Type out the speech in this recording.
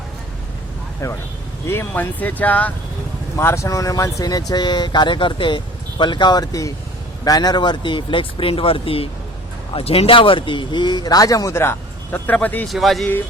हे बघा, ही मनसेच्या महाराष्ट्र नवनिर्माण सेनेचे कार्यकर्ते फलकावरती, बॅनरवरती, फ्लेक्स प्रिंटवरती, झेंड्यावरती ही राजमुद्रा छत्रपती शिवाजी.